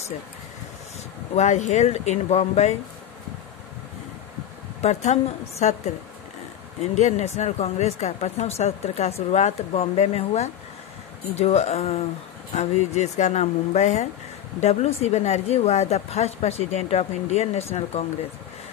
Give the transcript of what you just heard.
Was held in Bombay. प्रथम सत्र, Indian national Congress का प्रथम सत्र का शुरुआत बॉम्बे में हुआ, जो अभी जिसका नाम मुंबई है। W.C. Banerjee was the first president of Indian National Congress.